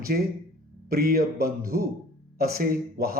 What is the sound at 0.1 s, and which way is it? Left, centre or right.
Speech, right.